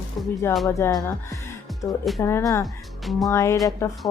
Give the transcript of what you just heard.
খুবই যাওয়া যায় না। তো এখানে না মায়ের একটা।